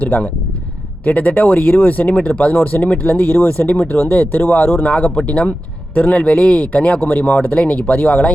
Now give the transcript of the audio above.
கொடுத்துருக்காங்க. கிட்டத்தட்ட ஒரு 20 சென்டிமீட்டர், 11 சென்டிமீட்டர்லேருந்து 20 சென்டிமீட்டர் வந்து திருவாரூர், நாகப்பட்டினம், திருநெல்வேலி, கன்னியாகுமரி மாவட்டத்தில் இன்றைக்கி பதிவாகலாம்.